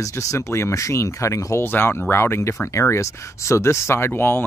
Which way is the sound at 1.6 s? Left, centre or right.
Left.